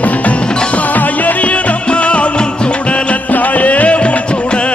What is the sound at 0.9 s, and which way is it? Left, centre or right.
Music, left.